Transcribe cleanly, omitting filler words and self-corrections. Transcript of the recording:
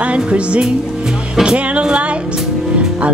Cuisine, candlelight.